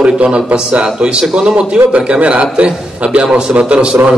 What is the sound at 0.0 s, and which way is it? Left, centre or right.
A man's voice, right.